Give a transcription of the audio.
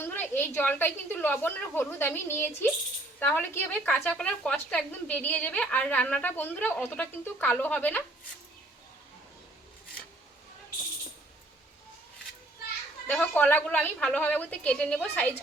বন্ধুরা, এই জলটাই কিন্তু লবণ আর হলুদ আমি নিয়েছি, তাহলে কি হবে, কাঁচা কলার কষটা একদম বেরিয়ে যাবে আর রান্নাটা বন্ধুরা অতটা কিন্তু কালো হবে না। দেখো কলাগুলো আমি ভালোভাবে কেটে নেব সাইজ।